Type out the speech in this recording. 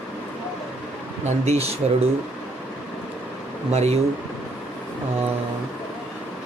నందీశ్వరుడు మరియు.